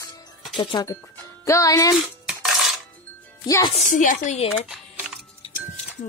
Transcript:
The target. Go, Lightning! Yes! Yes, we did.